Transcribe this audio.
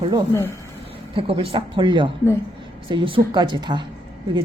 걸로 네. 배꼽을 싹 벌려. 네. 그래서 이 속까지 다. 이게.